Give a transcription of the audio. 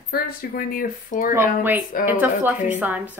First, you're going to need a 4 ounce. Well, wait, it's a fluffy slime, so.